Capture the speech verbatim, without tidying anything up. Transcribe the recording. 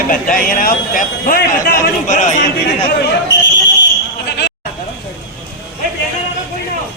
બધા અહીંયા આવો, ત્યાં ભાઈ, બધા બાજુ ઊભા રહો, અહીંયા ભીડ ના કરો. ભાઈ, બેનર આગળ કોઈ ના આવો.